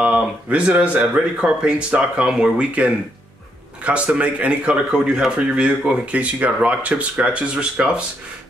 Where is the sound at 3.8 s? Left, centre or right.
Centre.